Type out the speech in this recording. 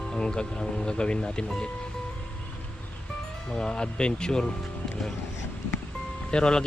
Ang gagawin natin ulit. Mga adventure. Ganun. Pero lagi.